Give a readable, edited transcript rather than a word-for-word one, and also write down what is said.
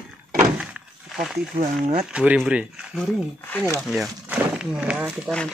Seperti banget. Buri-buri. Buri ini loh. Iya. Nah, kita nanti.